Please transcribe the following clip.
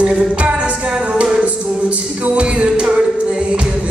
Everybody's got a word that's gonna take away the hurt and make.